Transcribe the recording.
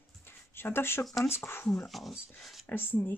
Schaut doch schon ganz cool aus. Als nächstes.